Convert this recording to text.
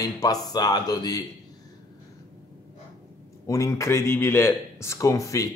In passato di un'incredibile sconfitta.